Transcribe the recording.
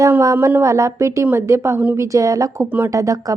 तेव्हा मनवाला पेटीमध्ये पाहून विजयाला खूप मोठा धक्का.